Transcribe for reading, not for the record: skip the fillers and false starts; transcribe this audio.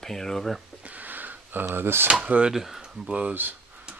Painted over. This hood blows.